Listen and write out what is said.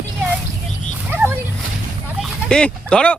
এ ধরো।